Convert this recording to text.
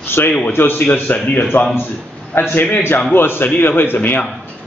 所以我就是一个省力的装置。那前面讲过，省力的会怎么样？